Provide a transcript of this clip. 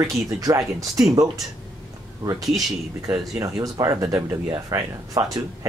Ricky the Dragon Steamboat, Rikishi, because, you know, he was a part of the WWF, right? Fatu,